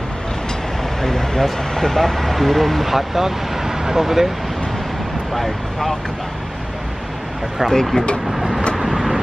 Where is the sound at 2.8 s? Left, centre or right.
Centre.